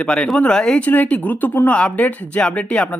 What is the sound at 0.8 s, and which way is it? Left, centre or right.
Speech, left.